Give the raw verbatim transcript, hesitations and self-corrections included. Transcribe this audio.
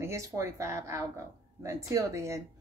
When it hits forty-five, I'll go. But until then,